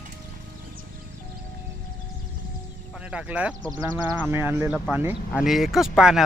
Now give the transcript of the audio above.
पाणी टाकलं आहे बबल्यांना आम्ही आणलेलं पाणी आणि एकच पाणी.